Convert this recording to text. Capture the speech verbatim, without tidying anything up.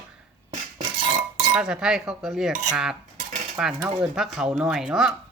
ภาษาไทยเขาก็เรียกถาด บ้านเฮาเอิ้นพระเขาน้อยเนาะ